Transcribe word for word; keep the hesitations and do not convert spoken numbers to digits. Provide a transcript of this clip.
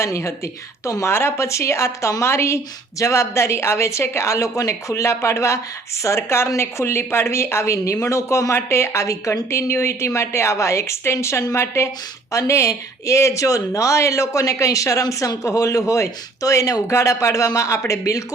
હતી. તો મારા પછી આ તમારી જવાબદારી આવે છે કે આ લોકોને ખુલ્લા પાડવા, સરકારને ખુલ્લી પાડવી આવી નિમણૂકો માટે, આવી કન્ટિન્યુઇટી માટે, આવા એક્સટેન્શન માટે. અને એ જો ન એ લોકોને કંઈ શરમ સંક હોલું હોય તો એને ઉઘાડા પાડવામાં આપણે બિલકુલ.